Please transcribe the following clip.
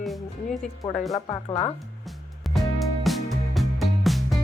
Music போடையெல்லாம் பார்க்கலாம்.